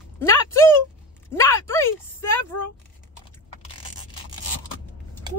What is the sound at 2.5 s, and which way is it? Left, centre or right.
Speech, left.